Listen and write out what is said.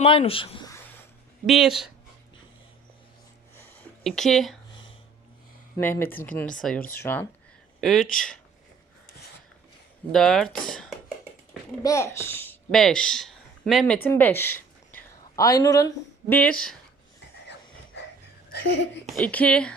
Aynur. 1 2. Mehmet'inkini sayıyoruz şu an. 3 4 5. 5. Mehmet'in 5. Aynur'un 1 2.